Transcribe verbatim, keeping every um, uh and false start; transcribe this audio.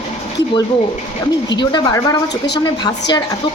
কি বলবো, আমি ভিডিওটা বারবার আমার চোখের সামনে ভাসছে আর এত।